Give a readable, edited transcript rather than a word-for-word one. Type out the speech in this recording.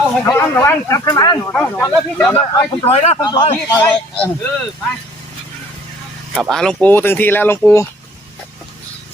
ระวัง ระวัง จับข้างหลัง จับแล้วพี่ จับแล้ว ผมปล่อยนะ ผมปล่อย ครับ หลวงปู่ถึงที่แล้วหลวงปู่